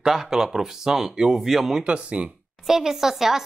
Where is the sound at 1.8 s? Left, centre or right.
Right.